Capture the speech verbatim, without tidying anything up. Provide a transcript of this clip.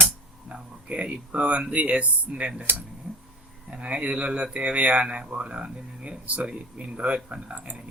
நான் ஓகே. இப்போ வந்து எஸ் என்டர் பண்ணுங்க. இதில் உள்ள தேவையான போல் வந்து நீங்கள், sorry, window add பண்ணலாம். எனக்கு.